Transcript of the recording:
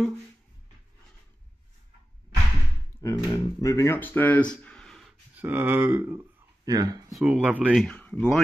And then moving upstairs. So yeah, it's all lovely.